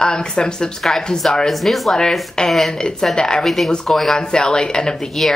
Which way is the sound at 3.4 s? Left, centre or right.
Centre.